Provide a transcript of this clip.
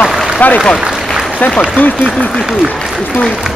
Stary, chodź. Sem chodź, stój, stój, stój, stój, stój. I stój.